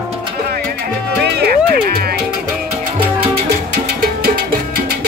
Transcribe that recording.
Uy.